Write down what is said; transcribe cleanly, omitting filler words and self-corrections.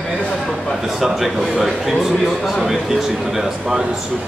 The subject of cream soups. So we're teaching today asparagus soup.